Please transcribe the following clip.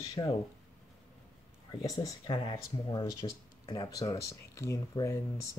Show. I guess this kind of acts more as just an episode of Snakey and Friends.